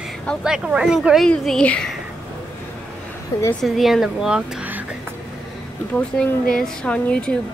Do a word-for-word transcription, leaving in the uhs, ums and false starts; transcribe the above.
I was like running crazy. This is the end of Vlog Talk. I'm posting this on YouTube.